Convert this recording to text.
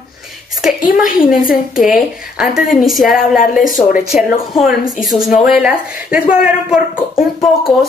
Es que imagínense que antes de iniciar a hablarles sobre Sherlock Holmes y sus novelas, les voy a hablar un poco.